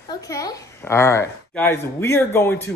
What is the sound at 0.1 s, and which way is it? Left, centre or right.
A woman's voice, centre.